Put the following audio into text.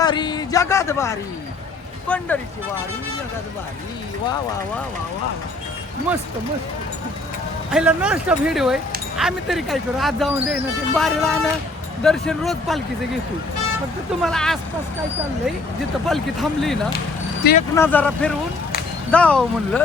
वारी जगात भारी, पंढरीची वारी जगात भारी. वा वा वा वा वा वा, मस्त मस्त. आईला नॉनस्टॉप व्हिडिओ आहे. आम्ही तरी काय करू, आज जाऊन दे ना ते बारीला आम्ही दर्शन रोज पालखीचं घेतो. फक्त तुम्हाला आसपास काय चाललंय, जिथं पालखी थांबली ना, ते एक नजारा फिरवून दाव म्हणलं.